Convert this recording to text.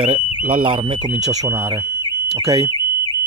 L'allarme comincia a suonare, ok?